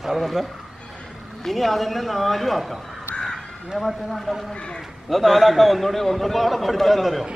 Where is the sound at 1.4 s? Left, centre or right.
Centre.